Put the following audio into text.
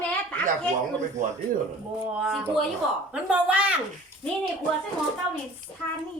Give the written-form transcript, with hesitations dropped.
แม่ตัก อยากขวงก็ไปขวดที่เหรอ บ่ สิครัวอยู่บ่ มันบ่ว่าง นี่นี่ครัวใส่หม้อเก้านี่ทานนี่